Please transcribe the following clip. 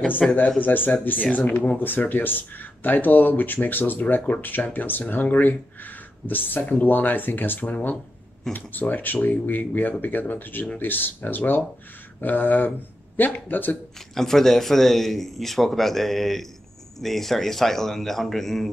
can say that. As I said, this season we won the 30th title, which makes us the record champions in Hungary. The second one, I think, has 21. So actually, we have a big advantage in this as well. Yeah, that's it. And for the you spoke about the 30th title and the 100.